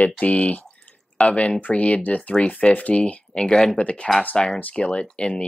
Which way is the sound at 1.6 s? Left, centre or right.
Left.